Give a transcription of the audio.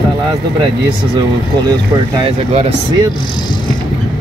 Tá lá as dobradiças, eu colei os portais agora cedo.